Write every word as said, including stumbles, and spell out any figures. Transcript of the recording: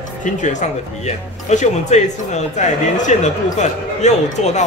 听觉上的体验。而且我们这一次呢，在连线的部分也有做到。